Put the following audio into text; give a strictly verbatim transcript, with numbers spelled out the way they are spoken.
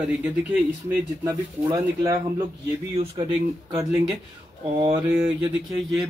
करेंगे। देखिए इसमें जितना भी कूड़ा निकला है हम लोग ये भी यूज करेंगे कर लेंगे। और ये देखिए ये।